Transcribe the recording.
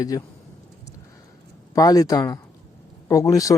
Palitana 1900.